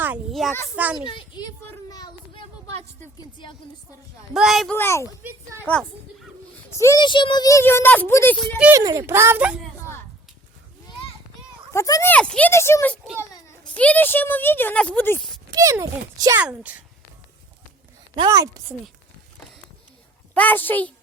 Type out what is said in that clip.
Як самі. І Форнеус. Ви побачите в кінці, як вони страждають. Блей-блей. Клас. В следующему видео у нас будут спиннеры, правда? Пацаны, в следующему видео у нас будут спиннеры. Челлендж. Давайте, пацаны. Перший.